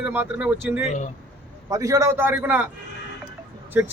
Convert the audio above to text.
మాత్రమే వచ్చింది. 17వ తారీఖున చర్చ.